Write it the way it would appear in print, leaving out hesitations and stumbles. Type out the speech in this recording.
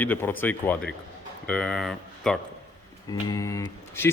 Їде про цей квадрік. Так. 6.